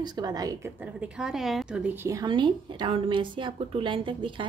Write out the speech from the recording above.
उसके बाद आगे की तरफ दिखा रहे हैं। तो देखिए हमने राउंड में ऐसे आपको 2 लाइन तक दिखाया।